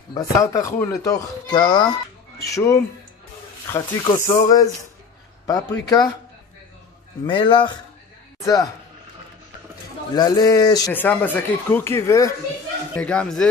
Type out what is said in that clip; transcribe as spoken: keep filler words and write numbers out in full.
בשר טחון לתוך קערה, שום, חצי כוס אורז, פפריקה, מלח, צה. ללש, שם בשקית קוקי וגם זה.